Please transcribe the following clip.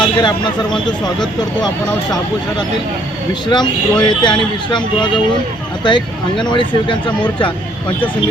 आपणा सर्वांचं स्वागत करतो. आपण आहोत शहापूर शहरातील विश्रामगृह येथे आणि विश्रामगृहाजवळून आता एक अंगणवाडी सेविकांचा मोर्चा पंचायत समिती.